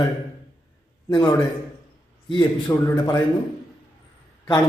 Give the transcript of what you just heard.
നിങ്ങളോട് ഈ എപ്പിസോഡിലൂടെ പറയുന്നു. കാണും.